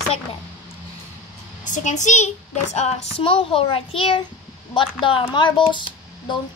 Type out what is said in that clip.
Like that. As you can see, there's a small hole right here, but the marbles don't.